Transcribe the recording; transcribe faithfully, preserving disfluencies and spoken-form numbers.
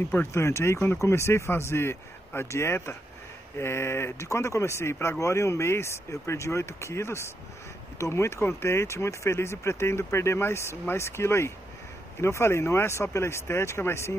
Importante aí, quando eu comecei a fazer a dieta, é, de quando eu comecei para agora, em um mês eu perdi oito quilos. Estou muito contente, muito feliz e pretendo perder mais, mais quilo aí. Como eu falei, não é só pela estética, mas sim.